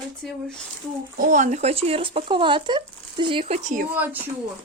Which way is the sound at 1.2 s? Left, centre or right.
Right.